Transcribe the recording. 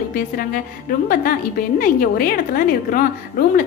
பேசுகிறாங்க. ரொம்ப தான் இப்போ என்ன இங்கே ஒரே இடத்துல தானே இருக்கிறோம், ரூமில்.